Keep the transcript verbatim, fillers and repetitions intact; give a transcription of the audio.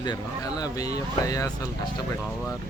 చాలా వ్యయ ప్రయాసాలు కష్టపడి స్వామివారి.